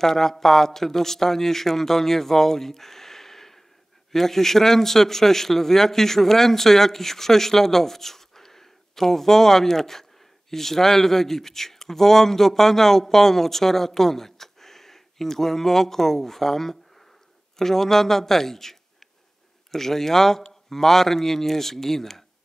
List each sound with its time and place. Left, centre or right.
0.0 s speech: centre